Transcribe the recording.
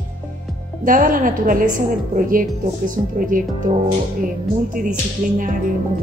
Dada la naturaleza del proyecto, que es un proyecto multidisciplinario en donde